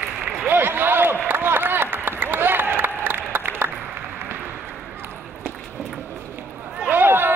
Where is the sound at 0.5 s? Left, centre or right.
Right.